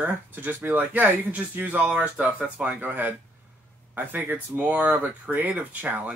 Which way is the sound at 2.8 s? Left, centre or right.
Right.